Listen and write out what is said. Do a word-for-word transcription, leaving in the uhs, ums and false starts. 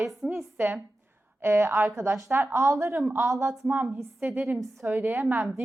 Ise e, arkadaşlar ağlarım, ağlatmam, hissederim, söyleyemem.